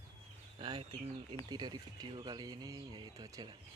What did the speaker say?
Nah, inti dari video kali ini ya itu aja lah.